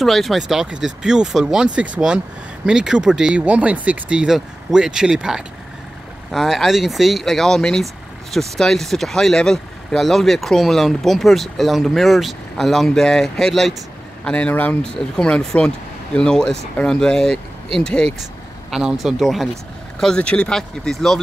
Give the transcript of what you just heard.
Arrived to my stock is this beautiful 161 Mini Cooper D 1.6 diesel with a chili pack. As you can see, like all Minis, it's just styled to such a high level. You got a lovely bit of chrome along the bumpers, along the mirrors, along the headlights, and then around, as we come around the front, you'll notice around the intakes and on some door handles. Because of the chili pack, you have these lovely